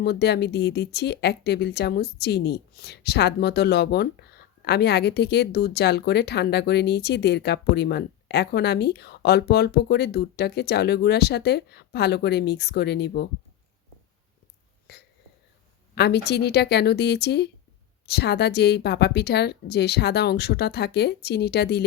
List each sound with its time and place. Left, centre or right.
0.0 s speech: left
14.9 s hiccup: left
16.0 s speech: left